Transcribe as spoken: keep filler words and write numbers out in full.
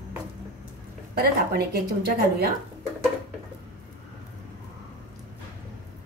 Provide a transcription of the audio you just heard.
परत आपण एक एक चमचा घालूया.